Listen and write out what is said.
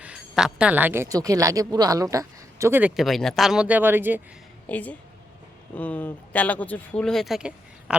তাপটা লাগে, চোখে লাগে পুরো আলোটা, চোখে দেখতে পাই না। তার মধ্যে আবার এই যে তেলাকচুর ফুল হয়ে থাকে। আর।